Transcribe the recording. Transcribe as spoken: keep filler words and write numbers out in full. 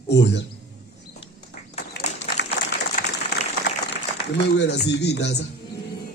Oya. Nimewera C V ndasa.